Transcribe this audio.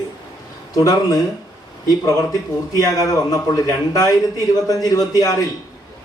തുടർന്ന് ഈ പ്രവൃത്തി പൂർത്തിയാകാതെ വന്നപ്പോൾ 2025-26-ൽ.